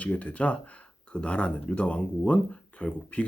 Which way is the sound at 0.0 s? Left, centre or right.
Left.